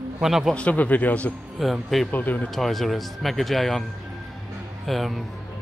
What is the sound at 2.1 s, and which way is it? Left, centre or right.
Speech, left.